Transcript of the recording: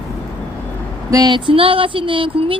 네, 지나가시는 국민.